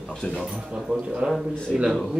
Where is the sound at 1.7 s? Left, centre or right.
Centre.